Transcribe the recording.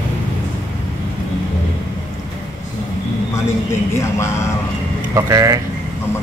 Paling tinggi awal. Oke. Nomor.